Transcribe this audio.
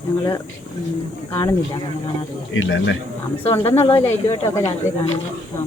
ഞങ്ങൾ കാണുന്നില്ല, അങ്ങനെ കാണാറില്ല. ഇല്ല അല്ലേ? താമസം ഉണ്ടെന്നുള്ളത് ലൈറ്റുമായിട്ടൊക്കെ രാത്രി കാണുമ്പോൾ.